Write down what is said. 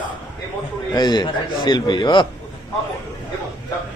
এই যে শিল্পী, ও।